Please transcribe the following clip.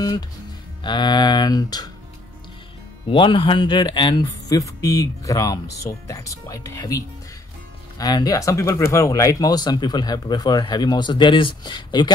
And 150 grams, so that's quite heavy. And yeah, some people prefer light mouse, some people prefer heavy mouses. There is, you